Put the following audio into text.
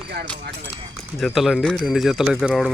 జతలండి, రెండు జతలు అయితే రావడం.